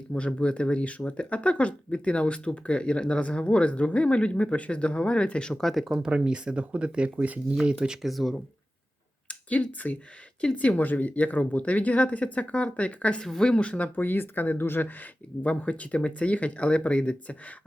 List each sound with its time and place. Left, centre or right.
0.3 s speech: left
5.5 s speech: centre
6.0 s speech: right
8.0 s speech: centre
9.5 s speech: left
14.6 s speech: left
15.4 s speech: left